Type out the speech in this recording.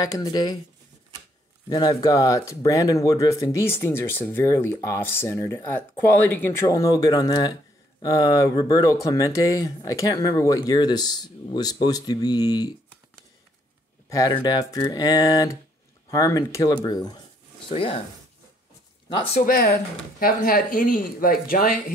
Back in the day. Then I've got Brandon Woodruff, and these things are severely off-centered. Quality control, no good on that. Roberto Clemente. I can't remember what year this was supposed to be patterned after. And Harmon Killebrew. So yeah, not so bad. Haven't had any like giant